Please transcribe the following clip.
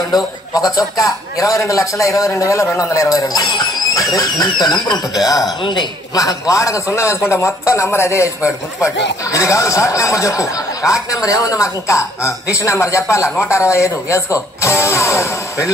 2 ఒక చొక్క 22,22,222. ఇంత నెంబర్ ఉంటుందా? ఉంది. మా గోడకు సున్నా వేసుకుంటే మొత్తం నంబర్ అదే వేసిపోయాడు మున్సిపాలిటీ. ఇది కాదు, షార్ట్ నెంబర్ చెప్పు. షార్ట్ నెంబర్ ఏముంది మాకు ఇంకా? డిష్ నెంబర్ చెప్పాలా? 165 వేసుకో.